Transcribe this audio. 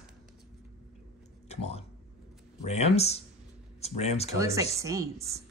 Come on. Rams? It's Rams colors. It looks like Saints.